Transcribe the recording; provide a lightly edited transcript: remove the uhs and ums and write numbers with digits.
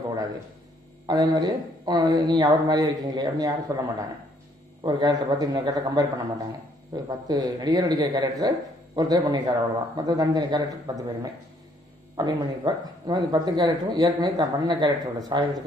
கூடாது. அதே மாதிரி நீங்கள் அவர் மாதிரியே இருக்கீங்களே அப்படின்னு யாரும் சொல்ல மாட்டாங்க. ஒரு கேரக்டரை பார்த்து இன்னொரு கேரக்டர் கம்பேர் பண்ண மாட்டாங்க. ஒரு 10 நடிகர் நடிக்கிற கேரக்டரை ஒருத்தர் பண்ணியிருக்காரு, அவ்வளோதான். மற்ற தனித்தனி கேரக்டர் 10 பேருமே அப்படின்னு பண்ணியிருப்பார். இந்த மாதிரி 10 கேரக்டரும் ஏற்கனவே தான் பண்ண கேரக்டரோட சாயல்.